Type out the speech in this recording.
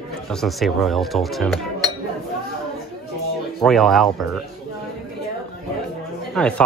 Doesn't say Royal Doulton. Royal Albert. I thought.